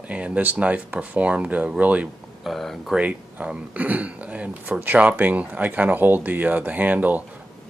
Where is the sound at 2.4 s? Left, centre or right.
Centre.